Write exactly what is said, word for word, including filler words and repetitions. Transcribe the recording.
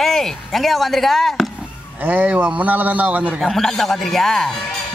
ஏய், எங்கேயா உட்காந்துருக்க? ஏய், உன் முன்னால தான்டா உட்காந்துருக்கேன். முன்னால் தான் உட்காந்துருக்கியா?